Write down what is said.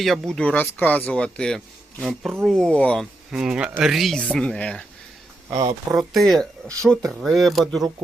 Я буду розказувати про різне, про те, що треба друкувати.